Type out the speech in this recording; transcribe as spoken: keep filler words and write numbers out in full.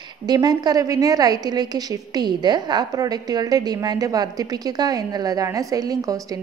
Demand കർവിനെ റൈറ്റിലേക്ക് shift ചെയ്ത് ആ പ്രോഡക്റ്റുകളുടെ ഡിമാൻഡ് വർദ്ധിപ്പിക്കുക എന്നുള്ളതാണ് സെല്ലിംഗ് കോസ്റ്റിന്റെ.